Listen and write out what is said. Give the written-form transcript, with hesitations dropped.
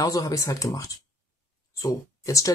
Genauso habe ich es halt gemacht. So, jetzt stelle